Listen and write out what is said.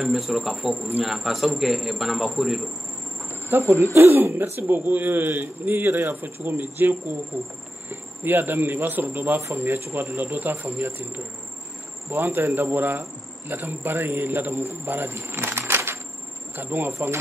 Jumɛn sɔrɔ k'a fɔ olu ɲɛna, k'a sababu kɛ banabako de don? D'accord, merci beaucoup. N'i yɛrɛ y'a fɔ cogo min, diɲɛ ko o ko, n'i y'a daminɛ, i b'a sɔrɔ dɔ b'a faamuya cogoya dɔ la, dɔ t'a faamuya ten tɔ. Bon, an ta in dabɔra ladamu baara in ye, ladamu baara de ye, ka dɔn ka fɔ an ka.